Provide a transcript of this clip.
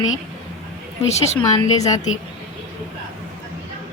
विशेष मानले जाते.